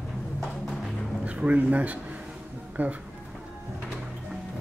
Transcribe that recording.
It's really nice. Have.